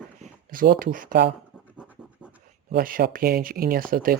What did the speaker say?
Złotówka 25 i niestety.